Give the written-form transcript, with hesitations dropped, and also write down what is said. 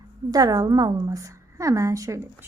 Daralma olmaz. Hemen şöyle.